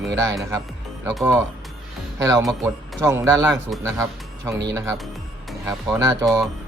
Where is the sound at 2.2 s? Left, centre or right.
Centre.